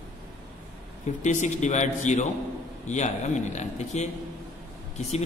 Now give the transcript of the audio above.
56 divide 0, ये आएगा mini length. देखिए किसी भी।